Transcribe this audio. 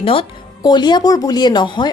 দিনত কলিয়াবৰ বুলিয়ে নহয়।